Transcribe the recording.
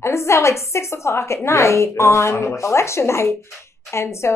And this is at like 6 o'clock at night on election night. And so